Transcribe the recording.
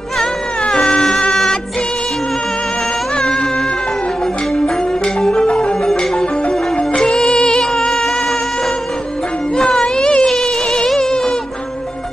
啊，正女。